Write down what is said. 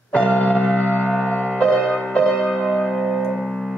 (no speech)